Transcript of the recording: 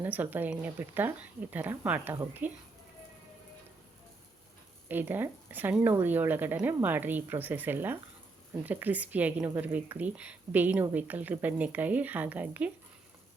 ಸ್ವಲ್ಪ ಎಣ್ಣೆ ಬಿಡ್ತಾ ಈ ಥರ ಮಾಡ್ತಾ ಹೋಗಿ. ಇದು ಸಣ್ಣ ಉರಿಯೊಳಗಡೆ ಮಾಡಿರಿ ಈ ಪ್ರೊಸೆಸ್ ಎಲ್ಲ. ಅಂದರೆ ಕ್ರಿಸ್ಪಿಯಾಗಿನೂ ಬರಬೇಕು ರೀ, ಬೇಯ್ನೂ ಬೇಕಲ್ರಿ ಬದನೆಕಾಯಿ. ಹಾಗಾಗಿ.